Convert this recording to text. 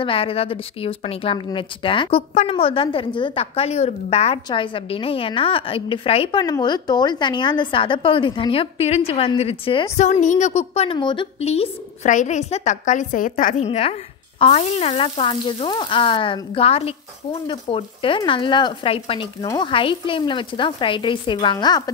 வேறு ஏதாவது டிஷ்க்கு யூஸ் பண்ணிக்கலாம் அப்படின்னு வச்சுட்டேன். குக் பண்ணும்போது தான் தெரிஞ்சது தக்காளி ஒரு பேட் சாய்ஸ் அப்படின்னு. ஏன்னா இப்படி ஃப்ரை பண்ணும்போது தோல் தனியாக அந்த சதைப்பகுதி தனியாக பிரிஞ்சு வந்துருச்சு. ஸோ நீங்கள் குக் பண்ணும்போது ப்ளீஸ் ஃப்ரைட் ரைஸில் தக்காளி சேர்த்தாதீங்க. ஆயில் நல்லா காஞ்சதும் கார்லிக் பூண்டு போட்டு நல்லா ஃப்ரை பண்ணிக்கணும். ஹை ஃப்ளேமில் வச்சு தான் ஃப்ரைட் ரைஸ் செய்வாங்க. அப்போ